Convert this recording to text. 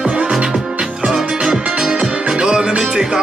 Oh, let me take.